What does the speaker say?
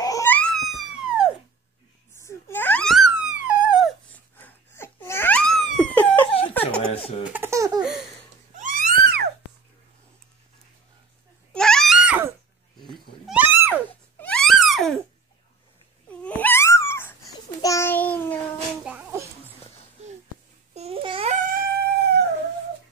Shut your ass up. Are you recording? Dino. No.